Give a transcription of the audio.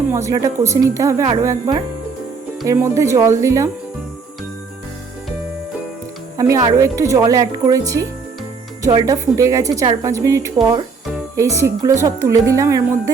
মশলাটা কষে নিতে হবে আরও একবার। এর মধ্যে জল দিলাম, আমি আরও একটু জল অ্যাড করেছি। জলটা ফুটে গেছে 4-5 মিনিট পর এই শিকগুলো সব তুলে দিলাম এর মধ্যে।